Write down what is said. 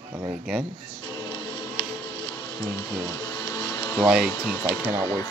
And again. Thank you. July 18th. I cannot wait.